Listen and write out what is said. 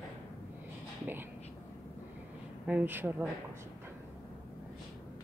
Vean, hay un chorro de cositas.